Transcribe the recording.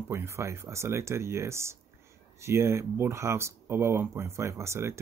1.5. I selected yes. Here, both halves over 1.5. I selected.